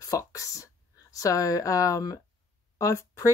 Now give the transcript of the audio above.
Fox. So I've